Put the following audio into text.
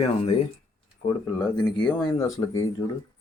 ఉంది కోడిపిల్ల. దీనికి ఏమైంది అసలుకి చూడు.